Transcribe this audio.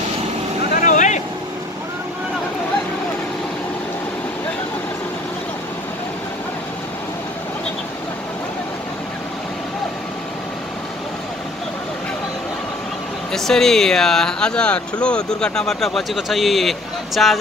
यसरी आज ठुलो दुर्घटनाबाट बचेको छ यी चार।